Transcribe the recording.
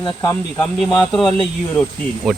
കമ്പി മാത്രമല്ല ഈ ഒരു ഒട്ടിയിൽ.